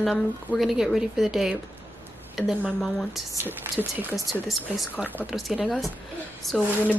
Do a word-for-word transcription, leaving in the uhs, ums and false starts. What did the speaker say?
And I'm, we're gonna get ready for the day, and then my mom wants to, to take us to this place called Cuatro Cienegas. So we're gonna